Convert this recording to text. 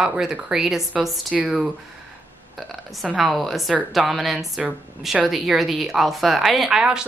Where the Krait is supposed to somehow assert dominance or show that you're the alpha. I actually